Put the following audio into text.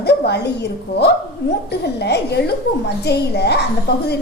வலி இருக்கோ, மூட்டுகளில் எலும்பு மஜ்ஜையில் அந்த பகுதியில்.